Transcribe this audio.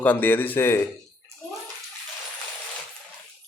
দোকান দিয়ে দিছে।